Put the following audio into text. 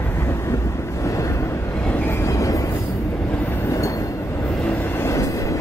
(no speech)